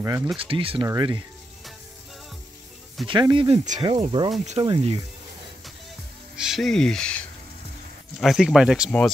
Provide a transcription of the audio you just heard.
Man, looks decent already. You can't even tell, bro. I'm telling you. Sheesh. I think my next mod's